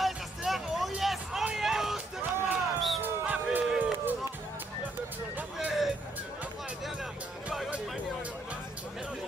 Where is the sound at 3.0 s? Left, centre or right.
Centre.